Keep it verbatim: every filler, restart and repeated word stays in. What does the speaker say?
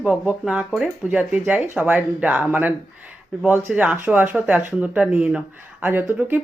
বক বক না করে পূজাতে যাই। সবাই মানে বলছে যে আসো আসো, তেল সিঁদুরটা নিয়ে নাও। আর যতটুকুই।